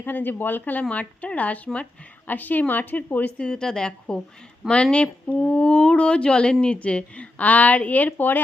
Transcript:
এখানে যে বল খেলার মাঠটা, রাস মাঠ, আর সেই মাঠের পরিস্থিতিটা দেখো, মানে পুরো জলের নিচে। আর এরপরে।